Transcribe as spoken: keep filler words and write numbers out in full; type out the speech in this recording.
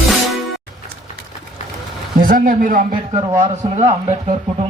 నిజంగా మీరు అంబేద్కర్ వారసులుగా, అంబేద్కర్ కుటుంబ.